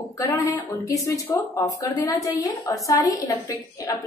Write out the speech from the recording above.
उपकरण हैं उनकी स्विच को ऑफ कर देना चाहिए और सारी इलेक्ट्रिक।